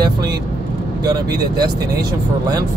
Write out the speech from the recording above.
Definitely gonna be the destination for